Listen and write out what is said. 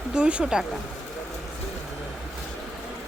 200 টাকা।